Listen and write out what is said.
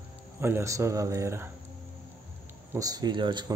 Olha só, galera, os filhotes.